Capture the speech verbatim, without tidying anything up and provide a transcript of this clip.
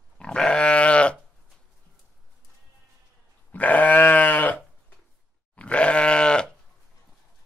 (no speech)